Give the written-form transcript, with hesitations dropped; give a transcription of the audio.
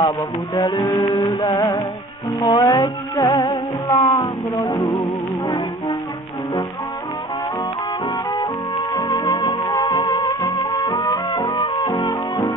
Fut előle, ha egyszer lángra gyúl.